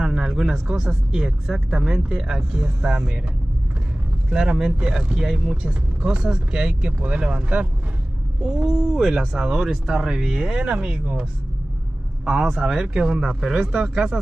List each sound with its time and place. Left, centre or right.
0.0 s speech: centre
4.3 s speech: centre
8.6 s speech: centre
9.7 s speech: centre; by 11.2 s right
12.3 s speech: centre
12.9 s speech: centre